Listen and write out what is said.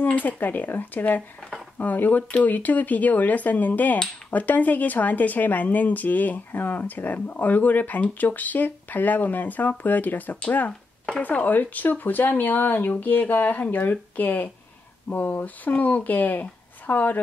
색깔이에요. 제가 이것도 유튜브 비디오 올렸었는데 어떤 색이 저한테 제일 맞는지 제가 얼굴을 반쪽씩 발라보면서 보여드렸었고요. 그래서 얼추 보자면 여기에가 한 10개, 뭐 20개, 30,